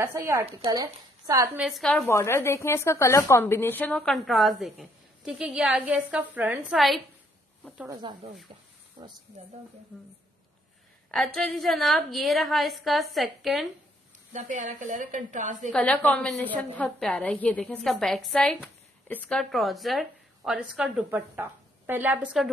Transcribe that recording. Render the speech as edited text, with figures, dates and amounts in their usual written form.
सा ये आर्टिकल है। साथ में इसका बॉर्डर देखें, इसका कलर कॉम्बिनेशन और कंट्रास्ट देखें, ठीक है। ये आ गया इसका फ्रंट साइड, थोड़ा ज्यादा हो गया, थोड़ा ज्यादा हो गया। अच्छा जी जनाब, ये रहा इसका सेकंड। इतना प्यारा कलर है, कंट्रास्ट कलर देखो कितना खूबसूरत है। कॉम्बिनेशन बहुत प्यारा है। ये देखें इसका बैक साइड, इसका ट्राउजर और इसका दुपट्टा। पहले आप इसका।